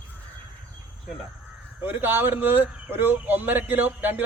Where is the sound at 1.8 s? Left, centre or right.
Right.